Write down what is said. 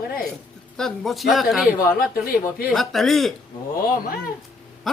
ก็ได้ ท่านบ่เชื่อกัน ลอตเตอรี่บ่ ลอตเตอรี่บ่พี่ ลอตเตอรี่ โอ้ มา